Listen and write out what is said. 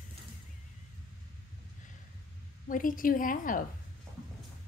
What did you have?